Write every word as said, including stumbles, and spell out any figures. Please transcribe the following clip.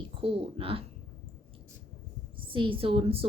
คู่เนาะ สี่ศูนย์